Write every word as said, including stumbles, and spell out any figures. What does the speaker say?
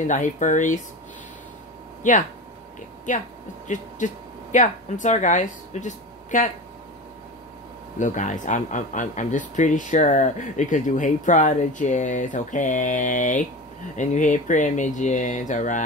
I hate furries. Yeah, yeah, just, just, yeah, I'm sorry guys, but just, cat. Look guys, I'm, I'm, I'm, I'm just pretty sure because you hate prodigies, okay? And you hate primogens, alright?